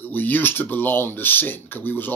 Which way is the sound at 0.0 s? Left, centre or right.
Left.